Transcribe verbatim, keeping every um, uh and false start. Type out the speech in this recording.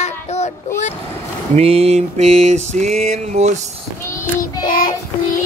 Mim pe sin mus.